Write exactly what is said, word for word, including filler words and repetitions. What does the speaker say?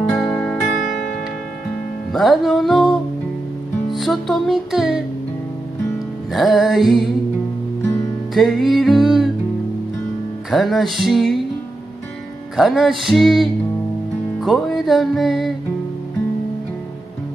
窓の外見て泣いている。悲しい悲しい声だね。